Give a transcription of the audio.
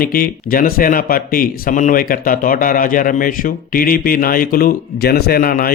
Janasena party సమన్వయకర్త తోట రాజా Ramesh, TDP నాయకులు, జనసేన నాయకులు.